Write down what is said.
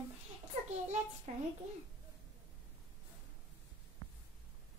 It's okay, let's try again.